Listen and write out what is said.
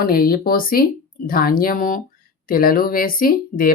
నెయ్యి పోసి ధాన్యము తిలలు వేసి.